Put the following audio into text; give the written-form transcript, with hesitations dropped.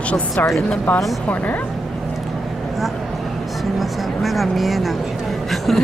She'll start in the bottom corner. あ、すいません、目が見えない。